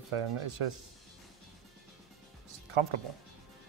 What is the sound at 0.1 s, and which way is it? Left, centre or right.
Speech, right.